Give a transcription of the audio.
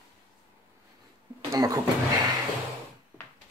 Mal gucken.